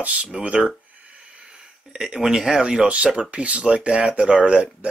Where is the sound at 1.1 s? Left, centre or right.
Right.